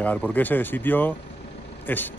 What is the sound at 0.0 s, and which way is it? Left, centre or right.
Speech, centre.